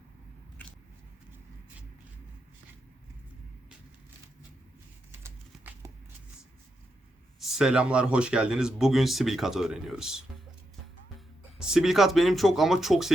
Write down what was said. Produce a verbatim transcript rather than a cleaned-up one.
Selamlar, hoş geldiniz. Bugün Sybil Cut öğreniyoruz. Sybil Cut benim çok ama çok.